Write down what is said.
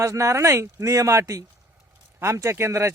समजणार नाही नियम अटी आमच्या केंद्राचे.